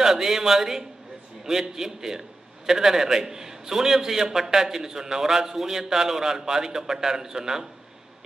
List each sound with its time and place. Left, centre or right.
0.0 s a man's voice: centre